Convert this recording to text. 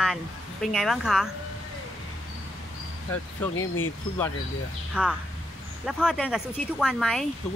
เป็นไงบ้างคะ ช่วงนี้มีฟุตบอลอย่างเดียว ค่ะ แล้วพ่อเดินกับซูชิทุกวันไหม ทุก